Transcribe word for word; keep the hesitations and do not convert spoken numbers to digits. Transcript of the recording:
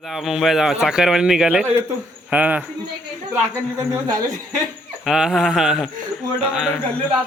जा मुंबई जा, चाकरमानी निघाले. येतो. हा. राखण बिकण नेऊन झालेले. हा हा हा. ओरडा गल्लीला.